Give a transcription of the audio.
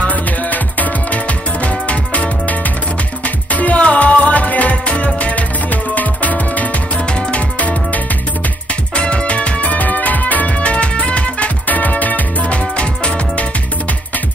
Yeah. Tio, kere tio, kere tio.